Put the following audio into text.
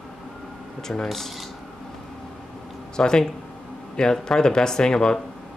which are nice. So I think, yeah, probably the best thing about